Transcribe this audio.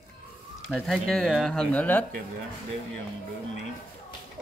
Này thấy chứ hơn nửa lít. Đưa miếng.